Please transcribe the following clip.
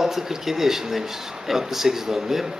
46-47 yaşındayım. Evet. 68 doğumluyum.